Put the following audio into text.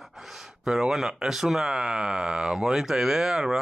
Pero bueno, es una bonita idea.